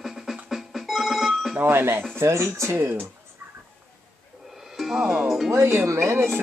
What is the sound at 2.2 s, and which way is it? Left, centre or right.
Speech, right.